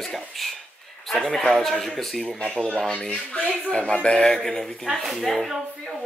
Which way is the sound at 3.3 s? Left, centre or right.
Left.